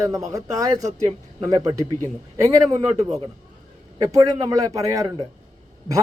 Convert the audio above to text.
എന്ന മഹത്തായ സത്യം നമ്മെ പഠിപ്പിക്കുന്നു. എങ്ങനെ മുന്നോട്ട് പോകണം? എപ്പോഴും നമ്മൾ പറയാറുണ്ട്,